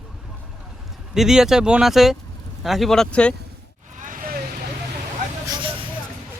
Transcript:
দিদি আছে, বোন আছে, রাখি পড়াচ্ছে।